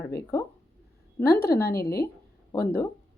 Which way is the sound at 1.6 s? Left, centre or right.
Left.